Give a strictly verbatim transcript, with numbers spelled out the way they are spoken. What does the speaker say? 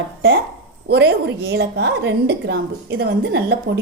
பட்டை, ஒரே ஒரு ஏலக்காய், ரெண்டு கிராம்பு, இதை வந்து நல்லா பொடி.